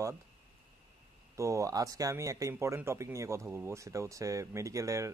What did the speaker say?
তো আজকে আমি একটা ইম্পর্টেন্ট টপিক নিয়ে কথা বলবো, সেটা হচ্ছে মেডিকেলের।